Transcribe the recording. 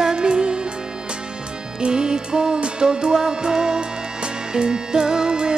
Mim e com todo ardor, então.